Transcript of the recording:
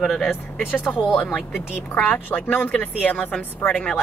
What it is. It's just a hole in like the deep crotch. Like no one's gonna see it unless I'm spreading my legs.